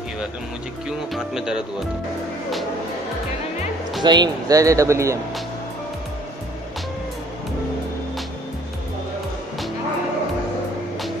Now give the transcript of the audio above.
Fever, मुझे क्यों हाथ में दर्द हुआ था? क्या नाम है? Zaeem, ZAEEM।